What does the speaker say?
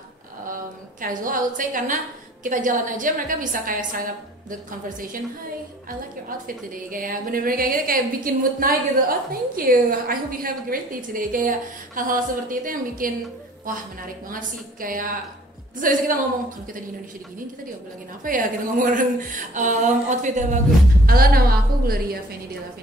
Casual, I would say, karena kita jalan aja mereka bisa kayak start up the conversation, "Hi, I like your outfit today," kayak bener-bener kayak gitu, kayak bikin mood naik gitu. "Oh, thank you, I hope you have a great day today." Kayak hal-hal seperti itu yang bikin, wah, menarik banget sih. Kayak terus habis itu kita ngomong, kalau kita di Indonesia diginiin, kita dibilangin apa ya, kita ngomong orang outfitnya bagus. Halo, nama aku Gloria Feni Dela.